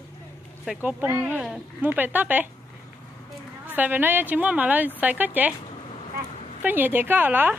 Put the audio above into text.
Xaiv kaus poom, mus pem toj pem. Xaiv pem no yog tsis muaj mam los xaiv koj cev. Koj nyiam cev koj los?